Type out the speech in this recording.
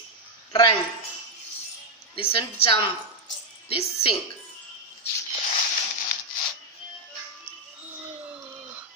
Run. This one jump. This sing.